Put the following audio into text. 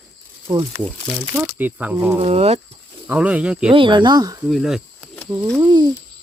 ปูน โอ้แม่นเบิดติดฝั่ง แม่น ห้อง เบิด เอาเลยยายเกด ลุยแล้วเนาะ ลุยเลย อุ้ย